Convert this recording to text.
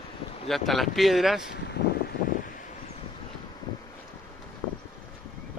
Ya están las piedras.